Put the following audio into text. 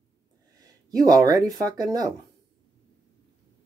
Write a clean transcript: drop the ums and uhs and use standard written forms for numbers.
You already fucking know.